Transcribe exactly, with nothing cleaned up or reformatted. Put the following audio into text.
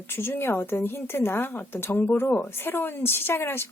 주중에 얻은 힌트나 어떤 정보로 새로운 시작을 하실